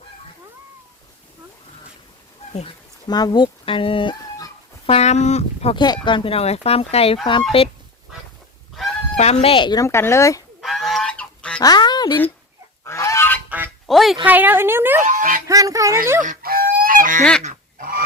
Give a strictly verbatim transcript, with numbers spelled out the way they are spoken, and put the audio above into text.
นี่มาบุกอัน ฟาร์มพอแค่ก่อนพี่น้องเลยฟาร์มไก่ฟาร์มเป็ด ฟาร์มแบะอยู่น้ำกันเลย อ้าดิน โอ้ยไข่แล้วนิ้วนิ้วหั่นไข่แล้วนิ้ว นะ